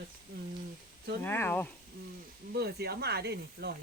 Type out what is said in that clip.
สน หาเอา มื้อสิเอามาเด้นี่ 100